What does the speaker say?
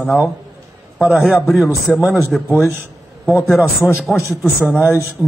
Para reabri-lo semanas depois, com alterações constitucionais.